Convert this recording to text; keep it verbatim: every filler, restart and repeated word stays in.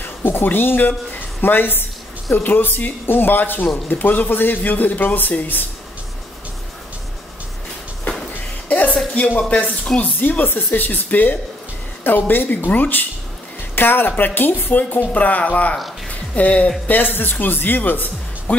O Coringa, mas eu trouxe um Batman. Depois eu vou fazer review dele pra vocês. Essa aqui é uma peça exclusiva C C X P, é o Baby Groot. Cara, pra quem foi comprar lá é, peças exclusivas,